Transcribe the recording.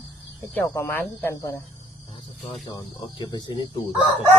ให้เจ้าก็หมานคือกันพุ่นน่ะ หาสตอเจ้าเอาเก็บไปใส่ในตู้เจ้า